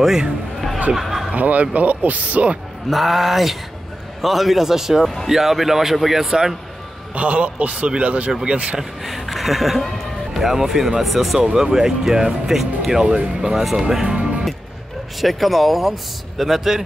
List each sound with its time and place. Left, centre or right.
0.9 s a sound: centre
1.3 s speech: right
2.9 s speech: centre
7.2 s speech: right
9.0 s speech: centre
10.4 s speech: centre
11.3 s speech: centre
12.4 s speech: centre
13.0 s speech: right
13.5 s speech: centre
15.1 s speech: centre